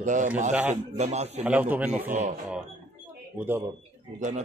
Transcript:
ده معسل، ده معسل حلاوته منه فيه. وده برضه. وده.